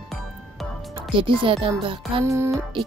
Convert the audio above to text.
Jadi saya tambahkan.